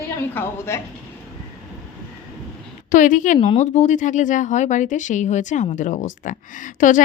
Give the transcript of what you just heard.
আমি খাওয়াবো দেখ। তো এদিকে ননদ বৌদি থাকলে যা হয় বাড়িতে সেই হয়েছে আমাদের অবস্থা। তো।